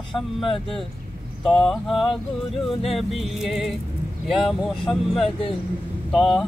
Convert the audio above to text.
മുഹമ്മദ് ത്വാഹ ഗുരു നബിയേ, യാ മുഹമ്മദ്.